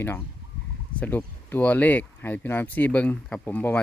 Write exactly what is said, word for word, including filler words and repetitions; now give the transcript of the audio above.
พี่น้อง สรุปตัวเลขให้พี่น้อง FC เบิ้งครับผมบ่ว่า